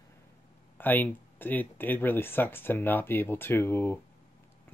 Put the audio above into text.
It really sucks to not be able to.